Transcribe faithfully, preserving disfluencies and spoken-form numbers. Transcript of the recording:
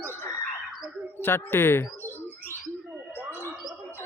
চারটে।